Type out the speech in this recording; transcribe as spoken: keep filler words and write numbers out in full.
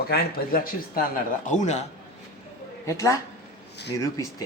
ఒక ఆయన పది లక్షలు ఇస్తా అన్నాడు రా. అవునా? ఎట్లా నిరూపిస్తే.